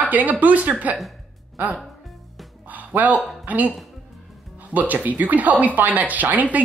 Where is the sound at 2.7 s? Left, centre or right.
Right.